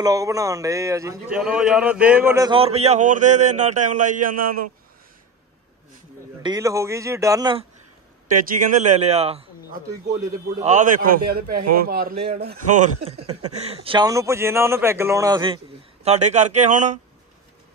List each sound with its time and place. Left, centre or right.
0.0 s a man's voice: centre
4.4 s speech: right
6.4 s speech: centre
8.5 s a man's voice: right
10.6 s a man's voice: right